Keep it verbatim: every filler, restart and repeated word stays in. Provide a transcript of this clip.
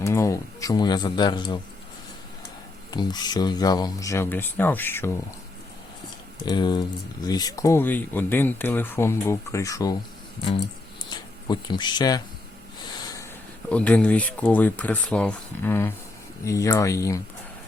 Ну, чому я задержав? Тому що я вам вже об'ясняв, що е, військовий один телефон був прийшов, м, потім ще один військовий прислав, м, і я їм.